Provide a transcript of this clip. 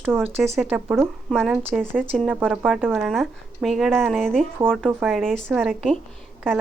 Store చేసేటప్పుడు మనం చేసే చిన్న పొరపాటు వలన మీగడ అనేది 4 to 5 days వరకు.